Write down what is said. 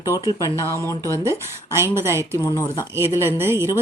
Total பண்ண amount வந்து 50,300 தான். இதுலேருந்து